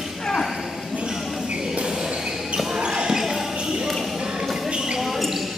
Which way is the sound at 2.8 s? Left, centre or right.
Right.